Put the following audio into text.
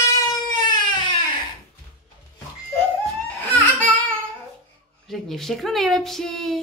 Řekni všechno nejlepší.